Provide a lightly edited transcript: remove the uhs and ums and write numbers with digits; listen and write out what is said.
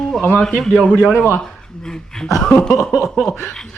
เอามาติ๊บเดียวผู้เดียวได้บ่